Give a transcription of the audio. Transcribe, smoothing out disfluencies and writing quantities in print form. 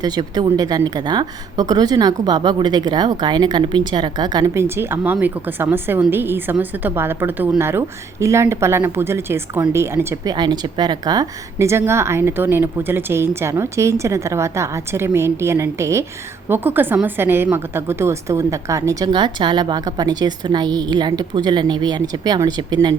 చెప్తూ ఉండేదాన్ని కదా. ఒకరోజు నాకు బాబా గుడి దగ్గర ఒక ఆయన కనిపించారక్క. కనిపించి, అమ్మ మీకు ఒక సమస్య ఉంది, ఈ సమస్యతో బాధపడుతూ ఉన్నారు, ఇలాంటి పలానా పూజలు చేసుకోండి అని చెప్పి ఆయన చెప్పారక్క. నిజంగా ఆయనతో నేను పూజలు చేయించాను. చేయించిన తర్వాత ఆశ్చర్యం ఏంటి అని అంటే ఒక్కొక్క సమస్య అనేది మాకు తగ్గుతూ వస్తూ ఉందక్క. నిజంగా చాలా బాగా పనిచేస్తున్నాయి ఇలాంటి పూజలు అనేవి అని చెప్పి ఆవిడ చెప్పిందండి.